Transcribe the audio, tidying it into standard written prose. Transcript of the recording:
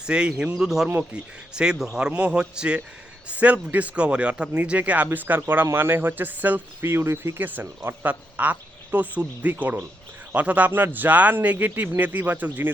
সেই হিন্দু ধর্ম কি? সেই ধর্ম হচ্ছে সেলফ ডিসকভারি, অর্থাৎ নিজেকে আবিষ্কার করা, মানে হচ্ছে সেলফ পিউরিফিকেশন, অর্থাৎ আত্মশুদ্ধিকরণ। অর্থাৎ আপনার যা নেগেটিভ নেতিবাচক জিনিস।